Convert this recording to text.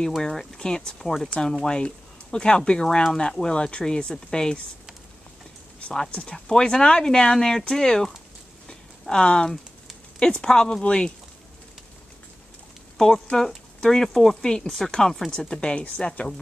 Where it can't support its own weight. Look how big around that willow tree is at the base. There's lots of poison ivy down there too. It's probably 4 foot, 3 to 4 feet in circumference at the base. That's a